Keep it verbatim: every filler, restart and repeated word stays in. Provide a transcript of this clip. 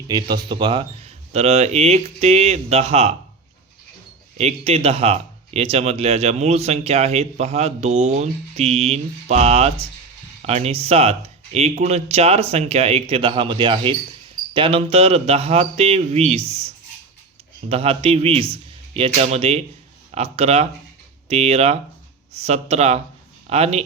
येत असतो पहा. तर एक ते दहा, एक ते दहा याच्यामधल्या ज्या मूळ संख्या आहेत पहा, दोन, तीन, पाच आणि सात, एकूण चार संख्या एक ते दहामध्ये आहेत. त्यानंतर दहा ते वीस, दहा ते वीस याच्यामध्ये अकरा, तेरा, सतरा आणि.